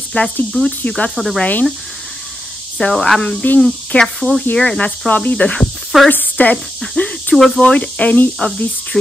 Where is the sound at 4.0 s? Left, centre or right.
Centre.